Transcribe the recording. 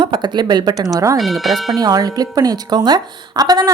பக்கத்துலேயே bell button வரும், அதை நீங்கள் ப்ரெஸ் பண்ணி ஆல் கிளிக் பண்ணி வச்சுக்கோங்க. அப்போ தான்.